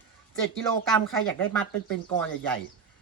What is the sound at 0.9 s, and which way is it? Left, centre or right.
Speech, centre.